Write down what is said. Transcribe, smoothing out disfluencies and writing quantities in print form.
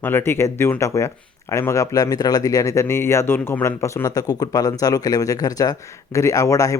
मला ठीक आहे, देऊन टाकूया. आणि मग आपल्या मित्राला दिली आणि त्यांनी या दोन कोंबड्यांपासून आता कुक्कुटपालन चालू केले. म्हणजे घरच्या घरी आवड आहे.